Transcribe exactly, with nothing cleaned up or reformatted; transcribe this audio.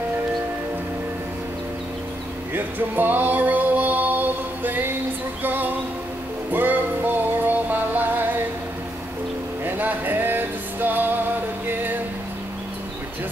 If tomorrow all the things were gone, I worked for all my life, and I had to start again with just.